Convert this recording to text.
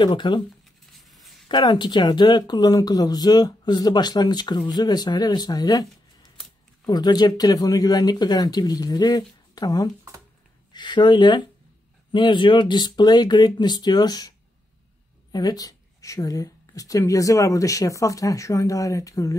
Bakalım. Garanti kağıdı, kullanım kılavuzu, hızlı başlangıç kılavuzu vesaire vesaire. Burada cep telefonu güvenlik ve garanti bilgileri. Tamam. Şöyle ne yazıyor? Display greatness diyor. Evet. Şöyle göstereyim. Yazı var burada şeffaf. Şu an daha net görülüyor.